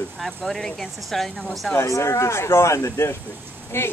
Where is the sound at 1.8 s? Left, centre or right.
Left.